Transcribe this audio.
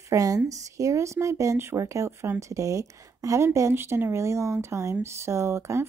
Friends, here is my bench workout from today. I haven't benched in a really long time, so I kind of